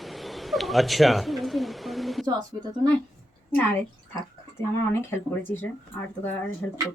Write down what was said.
আচ্ছা। কিছু অসুবিধা তো নাই? না রে, থাক, তুই আমার অনেক হেল্প করেছিস রে, আর তোকে আর হেল্প।